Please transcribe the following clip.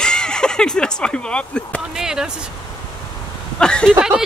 Das war überhaupt nicht. Oh nee, das ist wie bei der